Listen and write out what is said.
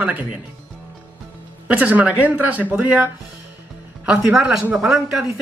Que viene. Esta semana que entra se podría activar la segunda palanca, dice.